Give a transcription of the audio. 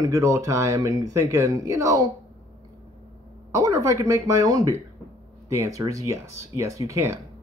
A good old time and thinking, you know, I wonder if I could make my own beer. The answer is yes. Yes, you can.